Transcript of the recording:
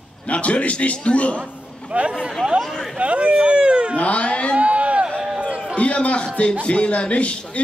Natürlich nicht nur. Nein, ihr macht den Fehler nicht.